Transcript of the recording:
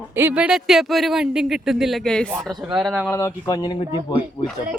ഇവിടെ എത്തിയപ്പോ ഒരു വണ്ടിയും കിട്ടുന്നില്ല ഗൈസ്. ഓട്ടോറിക്ഷക്കാരൻ ഞങ്ങളെ നോക്കി കൊഞ്ഞിനും കുത്തി പോയി വിളിച്ചപ്പോ.